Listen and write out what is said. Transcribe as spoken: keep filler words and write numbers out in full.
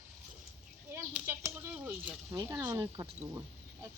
এরকম দু চারটে করে হয়ে যাবে। এখানে অনেক কত দেবো।